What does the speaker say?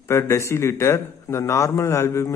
Per deciliter. The normal albumin